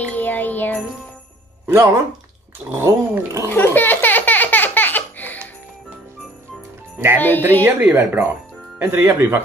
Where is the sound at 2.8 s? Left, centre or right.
Right.